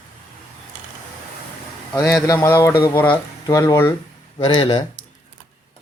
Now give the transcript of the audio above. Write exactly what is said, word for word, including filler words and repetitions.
அதே நேரத்தில் மதர் போர்டுக்கு போகிற டுவெல் வோல்ட் வரையில்.